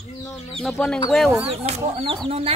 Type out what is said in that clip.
No ponen huevo. No.